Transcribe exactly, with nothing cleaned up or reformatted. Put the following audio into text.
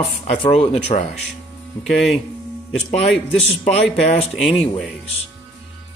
I throw it in the trash. Okay? It's by this is bypassed anyways.